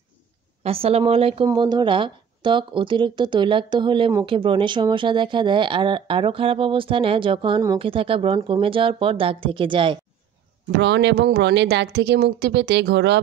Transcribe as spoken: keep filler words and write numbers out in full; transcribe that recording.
আসসালামু আলাইকুম বন্ধুরা, ত্বক অতিরিক্ত তৈলাক্ত হলে মুখে ব্রণের সমস্যা দেখা দেয়, আর আরও খারাপ অবস্থা নেয় যখন মুখে থাকা ব্রণ কমে যাওয়ার পর দাগ থেকে যায়। ব্রণ এবং ব্রণের দাগ থেকে মুক্তি পেতে ঘরোয়া।